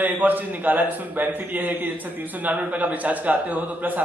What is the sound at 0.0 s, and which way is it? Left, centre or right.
A man's voice, right.